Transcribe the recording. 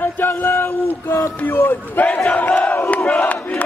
Pe Ceahlău campioni! Pe Ceahlău campioni!